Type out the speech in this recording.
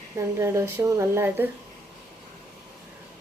രണ്ട് രണ്ട് വശവും നല്ലതായിട്ട്.